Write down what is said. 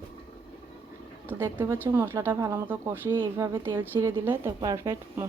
তো দেখতে পাচ্ছ মশলাটা ভালো মতো কষিয়ে এইভাবে তেল ছেড়ে দিলে তো পারফেক্ট।